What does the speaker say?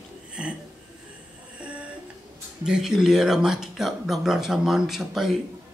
देखि लिएर माथि डक्टरसम्म सबै।